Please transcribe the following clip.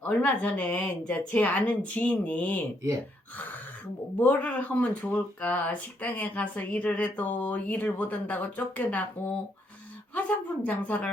얼마 전에 이제 제 아는 지인이 예. 뭐를 하면 좋을까? 식당에 가서 일을 해도 일을 못한다고 쫓겨나고 화장품 장사를.